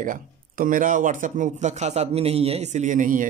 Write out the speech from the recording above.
तो मेरा व्हाट्सएप में उतना खास आदमी नहीं है, इसीलिए नहीं है।